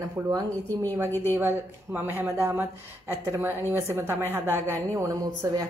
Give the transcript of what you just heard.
පුළුවන්. ඉතින් මේ වගේ දේවල් මම හැමදාමත් ඇත්තටම නිවසේම තමයි හදාගන්නේ. ඕනම උත්සවයක්.